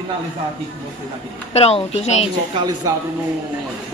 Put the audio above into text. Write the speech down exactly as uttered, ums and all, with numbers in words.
Finalizar aqui com vocês aqui. Pronto, gente. Localizado no...